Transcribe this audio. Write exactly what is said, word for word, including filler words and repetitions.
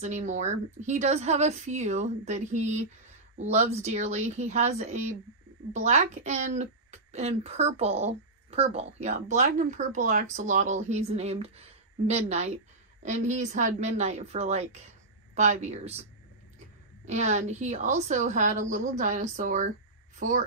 Anymore. He does have a few that he loves dearly. He has a black and and purple, purple, yeah, black and purple axolotl he's named Midnight, and he's had Midnight for like five years. And he also had a little dinosaur for